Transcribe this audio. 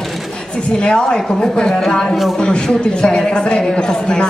Sì, le ho e comunque verranno conosciuti, cioè, tra breve, questa settimana.